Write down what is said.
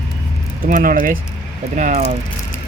சுத்தமாக என்ன கைஸ் பார்த்தீங்கன்னா.